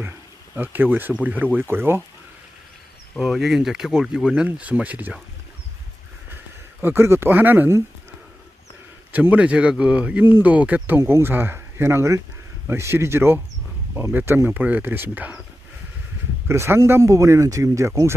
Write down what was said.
계곡에서 물이 흐르고 있고요. 여기 이제 계곡을 끼고 있는 숨마실이죠. 그리고 또 하나는 전번에 제가 그 임도 개통 공사 현황을 시리즈로 몇 장면 보여드렸습니다. 그리고 상단 부분에는 지금 이제 공사.